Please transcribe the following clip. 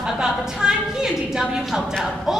About the time he and DW helped out.